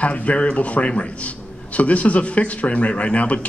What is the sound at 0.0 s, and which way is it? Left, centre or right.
A man's voice, left.